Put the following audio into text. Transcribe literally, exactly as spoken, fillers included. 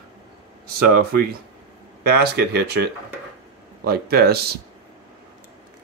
So if we basket hitch it like this,